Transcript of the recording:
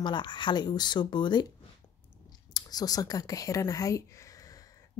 Malaa xalay igu soo booday, soo sankaan ka xiranahay.